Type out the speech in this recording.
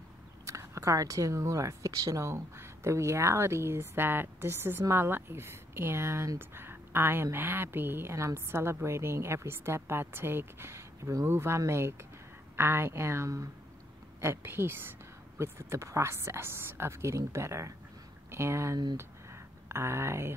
a cartoon or fictional. The reality is that this is my life, and I am happy, and I'm celebrating every step I take, every move I make. I am at peace with the process of getting better, and I